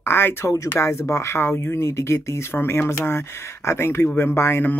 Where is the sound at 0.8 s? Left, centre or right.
Left.